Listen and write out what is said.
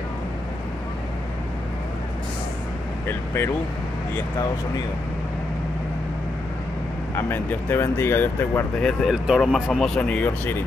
El Perú y Estados Unidos. Amén. Dios te bendiga, Dios te guarde. Es el toro más famoso de New York City.